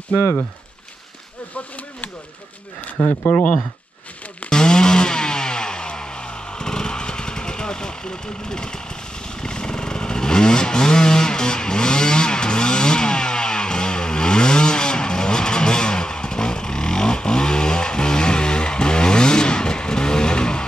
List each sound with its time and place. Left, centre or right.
3.0 s speech: left
3.3 s speech: left
4.5 s chainsaw: centre